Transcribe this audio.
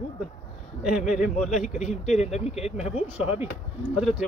बना। ए मेरे मौला ही करीम, तेरे नबी के एक महबूब सहाबी हज़रत।